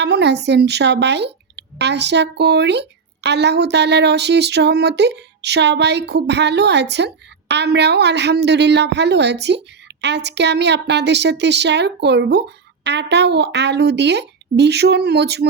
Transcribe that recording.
কেমন আছেন সবাই? আশা করি আল্লাহ তাআলার অশেষ রহমতে সবাই খুব ভালো আছেন। আমরাও আলহামদুলিল্লাহ ভালো আছি। আজকে আমি আপনাদের সাথে শেয়ার করব আটা ও আলু দিয়ে ভীষণ।